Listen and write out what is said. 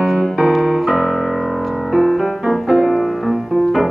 (no speech)